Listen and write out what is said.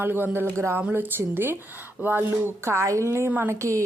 400 గ్రాములు వచ్చింది. వాళ్ళు కాయల్ని మనకి